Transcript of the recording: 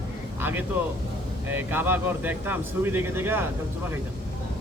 আগে তো কাবাঘর দেখতাম, ছবি দেখে দেখে চুমা খাইতাম।